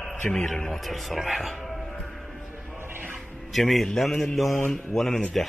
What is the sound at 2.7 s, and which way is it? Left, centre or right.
Music, right.